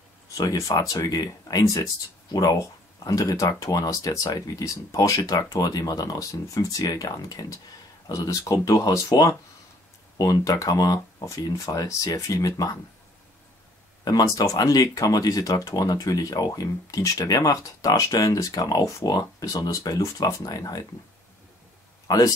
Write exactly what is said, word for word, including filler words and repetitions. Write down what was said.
solche Fahrzeuge einsetzt oder auch andere Traktoren aus der Zeit, wie diesen Porsche-Traktor, den man dann aus den fünfziger Jahren kennt. Also das kommt durchaus vor und da kann man auf jeden Fall sehr viel mitmachen. Wenn man es drauf anlegt, kann man diese Traktoren natürlich auch im Dienst der Wehrmacht darstellen. Das kam auch vor, besonders bei Luftwaffeneinheiten. Alles